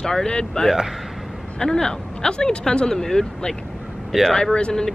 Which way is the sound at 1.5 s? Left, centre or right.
Left.